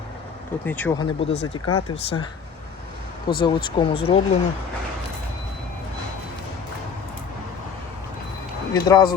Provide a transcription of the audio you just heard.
Тут нічого не буде затікати, все по заводському зроблено. Відразу.